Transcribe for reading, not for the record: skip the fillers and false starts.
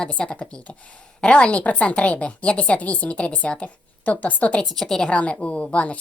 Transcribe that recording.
Копійки. Реальний процент риби 58,3, тобто 134 грами у баночці.